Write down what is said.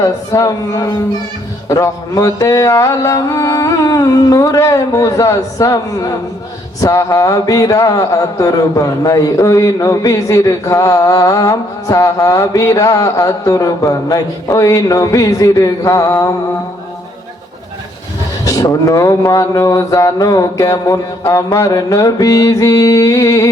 মুজাসসাম, রহমতে আলম নূরে মুজাসসাম। সাহাবীরা আতর বানাই ওই নবীজির ঘাম, সাহাবীরা আতর বানাই ওই নবীজির ঘাম। শোনো মানো জানো কেমন আমার নবীজি।